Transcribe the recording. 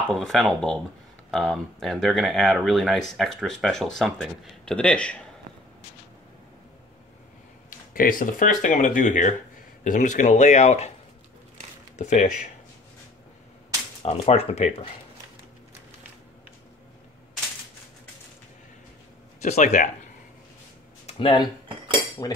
Of a fennel bulb, and they're going to add a really nice extra special something to the dish. Okay, so the first thing I'm going to do here is I'm just going to lay out the fish on the parchment paper. Just like that. And then we're going to